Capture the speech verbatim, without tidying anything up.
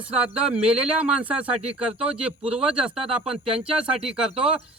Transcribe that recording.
श्राद्ध मेलेल्या माणसासाठी करतो, जे पूर्वज असतात आपण त्यांच्यासाठी करतो.